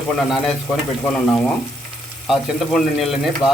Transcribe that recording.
నానేసుకొని పెట్టుకొని ఉన్నాము. ఆ చింతపండు నీళ్ళని బాగా.